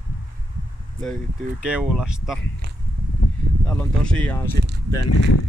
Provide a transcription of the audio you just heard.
Löytyy keulasta. Täällä on tosiaan sitten